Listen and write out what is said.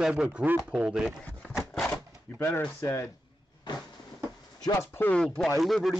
Said what group pulled it. You better have said, just pulled by Liberty.